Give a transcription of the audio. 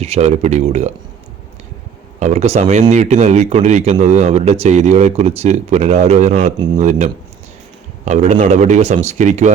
ശിക്ഷ അവരെ പിടികൂടുക. അവർക്ക് സമയം നീട്ടി നൽകിക്കൊണ്ടിരിക്കുന്നത് അവരുടെ ചെയ്തികളെക്കുറിച്ച് പുനരാലോചന നടത്തുന്നതിനും അവരുടെ നടപടികൾ സംസ്കരിക്കുവാൻ.